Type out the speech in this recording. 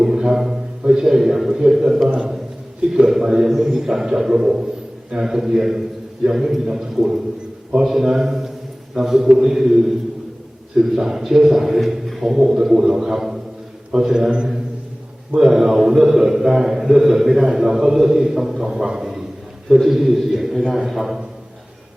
ครับ ไม่ใช่อย่างประเทศเพื่อนบ้าน ที่เกิดมายังไม่มีการจับระบบงานทะเบียนยังไม่มีนามสกุล เพราะฉะนั้นนามสกุลนี่คือ สืบสานเชื้อสายของวงศ์ตระกูลเราครับ เพราะฉะนั้น เมื่อเราเลือกเกิดได้เลือกเกิดไม่ได้ เราก็เลือกที่ต้องทำความดีเพื่อที่จะเสี่ยงให้ได้ครับ